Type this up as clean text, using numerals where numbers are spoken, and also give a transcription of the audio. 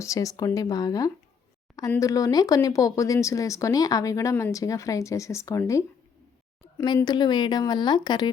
చేసుకోండి బాగా. అందులోనే కొన్ని పోపు దినుసులు వేసుకొని అవి కూడా మంచిగా ఫ్రై చేసేసుకోండి. మెంతులు వేయడం వల్ల కర్రీ.